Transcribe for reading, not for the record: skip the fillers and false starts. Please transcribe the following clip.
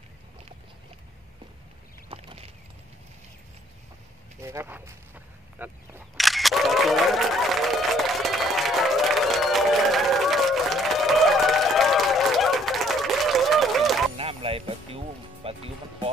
นี่ครับ สองตัวแล้ว น้ำไหลปลาซิว ปลาซิวมันเกาะ